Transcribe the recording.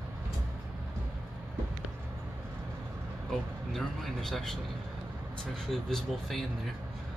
Oh, never mind, it's actually a visible fan there.